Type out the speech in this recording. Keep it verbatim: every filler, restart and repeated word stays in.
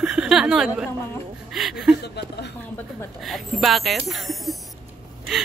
Ano nga ba? Mga bato-bato. Mga bato-bato. Bakit?